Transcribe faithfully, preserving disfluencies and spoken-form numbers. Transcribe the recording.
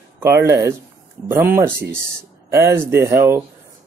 Called as Brahmarshis, as they have.